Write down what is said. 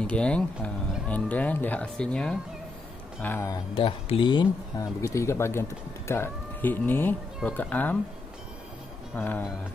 Geng. And then lihat hasilnya. Dah clean. Begitu juga bahagian dekat head ni, rocker arm.